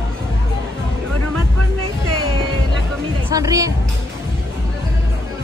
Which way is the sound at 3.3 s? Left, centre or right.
Centre.